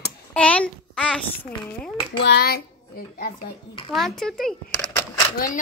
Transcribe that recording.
And action. One. 1, 2, 3.